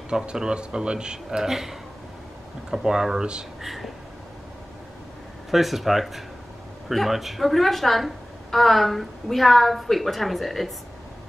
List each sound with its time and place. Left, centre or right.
0.1 s a man's voice: centre
3.6 s a woman's voice: centre
5.5 s a woman's voice: centre